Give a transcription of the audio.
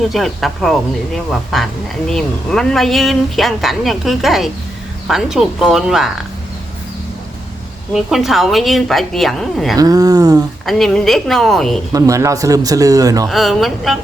จะตะพรมนี่เรียกว่าฝัน อันนี้มันมายืนเคียงกันอย่างคือใกล้ฝันฉุดโกนว่า มีคนเฒ่ามายืนปลายเตียงน่ะ อืม อันนี้มันเด็กน้อย มันเหมือนเราสลืมสลือเนาะ เออมัน